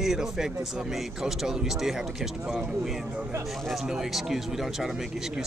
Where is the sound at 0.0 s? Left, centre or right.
Centre.